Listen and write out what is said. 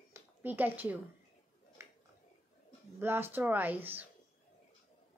Pikachu, Blastoise.